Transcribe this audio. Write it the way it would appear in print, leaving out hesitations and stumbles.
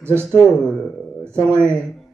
जस्तो समय।